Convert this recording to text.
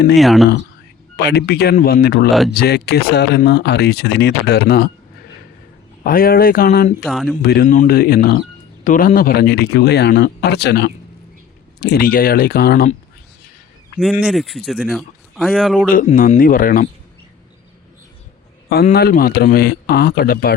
തന്നെയാണ് പഠിപ്പിക്കാൻ വന്നിട്ടുള്ള JK sir എന്ന് അറിയിച്ചതിനെ തുടർന്ന് അയാളെ കാണാൻ താനും വരുന്നുണ്ട് എന്ന് തുറന്നു പറഞ്ഞിരിക്കുകയാണ് അർച്ചന. എനിക്ക് അയാളെ കാണണം, നിന്നെ രക്ഷിച്ചതിന് അയാളോട് നന്ദി പറയണം, എന്നാൽ മാത്രമേ ആ കടപ്പാട്.